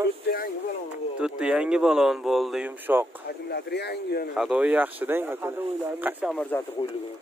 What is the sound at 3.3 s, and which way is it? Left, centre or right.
Speech, left.